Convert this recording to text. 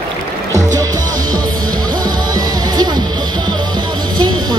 1番センター。